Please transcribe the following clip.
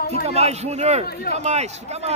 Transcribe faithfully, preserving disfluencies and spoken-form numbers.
Fica mais, Júnior. Fica mais, fica mais.